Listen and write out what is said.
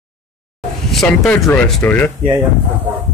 San Pedro esto, yeah? Yeah.